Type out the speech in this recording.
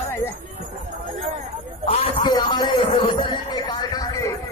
आज के हमारे इस विसर्जन के कार्यक्रम के।